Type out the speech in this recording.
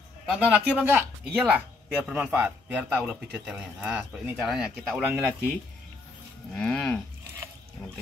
Tonton lagi apa enggak? Iyalah, biar bermanfaat, biar tahu lebih detailnya. Nah, seperti ini caranya. Kita ulangi lagi.